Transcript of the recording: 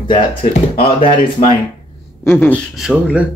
That too. All that is mine. Sure, look.